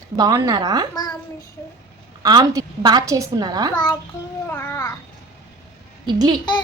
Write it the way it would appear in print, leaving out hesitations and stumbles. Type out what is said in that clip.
బాగున్నారా? ఆమ్ బాగా చేసుకున్నారా? ఇడ్లీ.